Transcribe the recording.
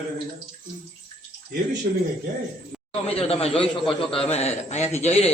ये भी शिवलिंग है क्या ये? તો મિત્રો, તમે જોઈ શકો છો કે અમે અહીંયાથી જઈ રહ્યા.